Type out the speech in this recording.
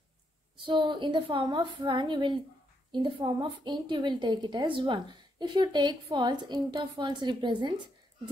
So in the form of 1, in the form of int, you will take it as 1. If you take false, int of false represents